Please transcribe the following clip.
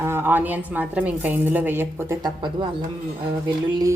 Onions మాత్రం ఇంకా ఇందులో వేయకపోతే తప్పదు. అల్లం వెల్లుల్లి.